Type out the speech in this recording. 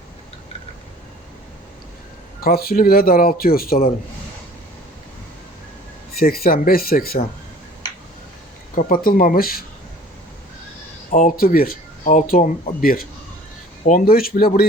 Kapsülü bile daraltıyor ustaların. 85-80. Kapatılmamış. 6-1. 6-11. 10'da 3 bile burayı.